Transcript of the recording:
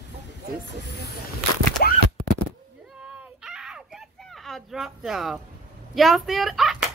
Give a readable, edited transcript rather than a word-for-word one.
Deuces. Yay. Ah, I dropped y'all. Y'all still? Ah!